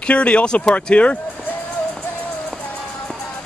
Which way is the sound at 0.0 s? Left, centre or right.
Left.